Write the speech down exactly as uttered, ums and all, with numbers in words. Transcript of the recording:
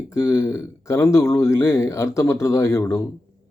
கலந்து கொள்வதிலே அர்த்தமற்றதாகிவிடும்.